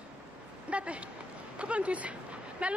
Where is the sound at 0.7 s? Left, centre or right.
Right.